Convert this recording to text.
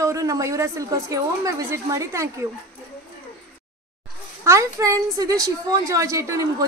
ಅವರು ನಮ್ಮ ಯುವರಾಜ್ ಸಿಲ್ಕ್ ಹೌಸ್ಗೆ ಒಮ್ಮೆ ವಿಸಿಟ್ ಮಾಡಿ. Thank you. Hi friends, ಇದು ಶಿಫೋನ್ ಜಾರ್ಜೆಟ್ ನಿಮ್ಗೆ.